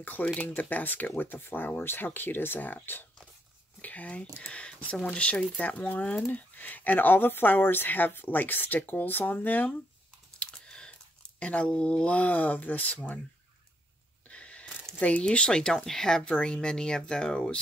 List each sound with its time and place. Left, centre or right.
0.0 s speech: left
1.1 s speech: left
3.8 s speech: left
10.4 s chewing: left
10.9 s a sound: left
12.2 s speech: left
14.2 s a sound: left
15.0 s speech: left